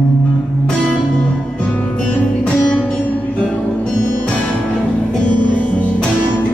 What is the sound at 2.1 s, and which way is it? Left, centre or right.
Music, left.